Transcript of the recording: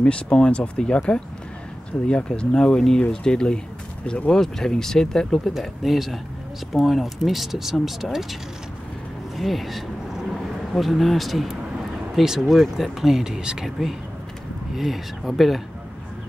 Mist spines off the yucca, so the yucca is nowhere near as deadly as it was. But having said that, look at that. There's a spine I've missed at some stage. Yes, what a nasty piece of work that plant is, Cadbury. Yes, I better